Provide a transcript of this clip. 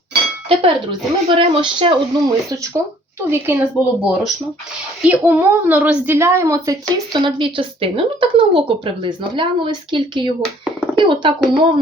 Тепер, друзі, ми беремо ще одну мисочку, ту, в якій у нас було борошно, і умовно розділяємо це тісто на дві частини. Ну, так на око приблизно глянули, скільки його. І отак умовно.